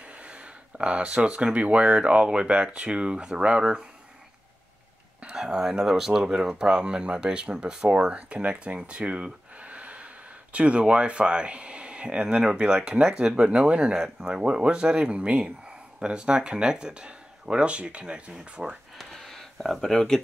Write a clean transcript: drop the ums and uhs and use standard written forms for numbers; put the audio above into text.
So it's going to be wired all the way back to the router. I know that was a little bit of a problem in my basement before, connecting to the Wi-Fi, and then it would be like connected but no internet. I'm like, what does that even mean? Then it's not connected. What else are you connecting it for? But I will get